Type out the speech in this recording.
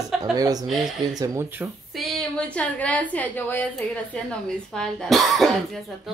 Amigos míos, cuídense mucho. Sí, muchas gracias. Yo voy a seguir haciendo mis faldas. Gracias a todos.